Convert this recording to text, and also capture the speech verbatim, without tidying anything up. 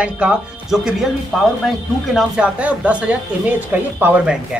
का, जो कि Realme power bank to के नाम से आता है और दस हजार एम एच का ये पावर बैंक है।